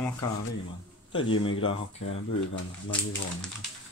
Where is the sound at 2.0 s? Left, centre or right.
Left.